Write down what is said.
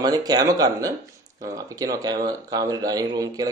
සාමාන්‍ය කෑම කන්න අපි කියනවා කෑම කාමරේ ඩයිනින් රූම් කියලා.